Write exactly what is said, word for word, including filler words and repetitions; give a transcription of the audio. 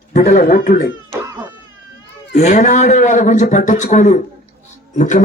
బిడ్డల ఓట్లున్నాయి. ఏనాడు వాళ్ళ గురించి పట్టించుకోని ముఖ్యమంత్రి.